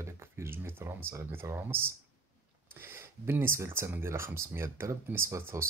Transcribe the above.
في 2 متر ونص على متر ونص. بالنسبة للثمن ديالها 500 درهم. بالنسبة للتوصيل.